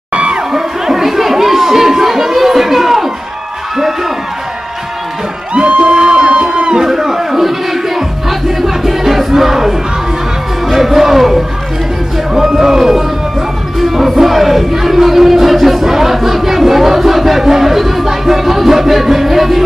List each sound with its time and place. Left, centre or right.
0.1 s crowd: right
0.5 s chatter: centre
5.8 s music: right
6.1 s a sound: right
6.8 s music: centre
10.8 s music: centre